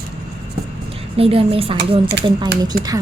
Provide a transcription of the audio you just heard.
ในเดือนเมษายนจะเป็นไปในทิศทาง